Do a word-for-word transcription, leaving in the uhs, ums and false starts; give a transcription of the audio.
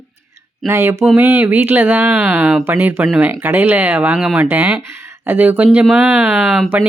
நான் எப்போவுமே வீட்டில் தான் பன்னீர் பண்ணுவேன், கடையில் வாங்க மாட்டேன். அது கொஞ்சமாக பண்ணி.